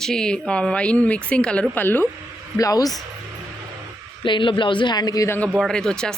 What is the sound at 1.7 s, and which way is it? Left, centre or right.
Speech, left.